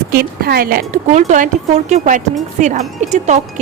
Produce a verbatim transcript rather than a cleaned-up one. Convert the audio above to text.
Skin Thailand Gold twenty four K whitening serum. এটি ত্বককে।